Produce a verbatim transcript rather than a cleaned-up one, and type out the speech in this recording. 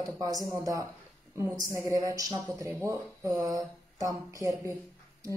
Opazimo, da muc ne gre več na potrebo, tam, kjer bi.